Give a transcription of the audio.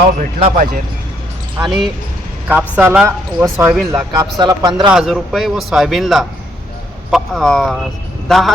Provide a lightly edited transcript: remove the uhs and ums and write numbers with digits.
भाव भेटला पाहिजे आणि कापसाला व सोयाबीनला, कापसाला 15,000 रुपये व सोयाबीनला 10.